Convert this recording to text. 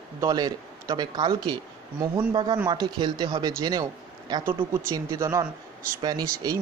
দলের। তবে কালকে মোহনবাগান মাঠে খেলতে হবে জেনেও এতটুকু চিন্তিত নন স্প্যানিশ এই।